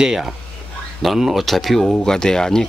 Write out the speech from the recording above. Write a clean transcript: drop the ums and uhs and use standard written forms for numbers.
야, 너는 어차피 오후가 돼야 하니.